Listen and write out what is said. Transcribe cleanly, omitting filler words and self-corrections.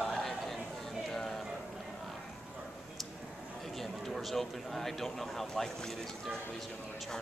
Again, the door's open. I don't know how likely it is that Derrek Lee's going to return.